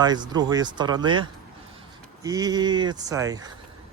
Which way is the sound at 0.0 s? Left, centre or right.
Centre.